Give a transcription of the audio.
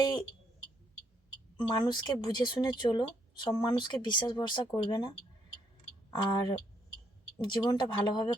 এই মানুষকে বুঝে শুনে চলো, সব মানুষকে বিশ্বাস ভরসা করবে না, আর জীবনটা ভালোভাবে।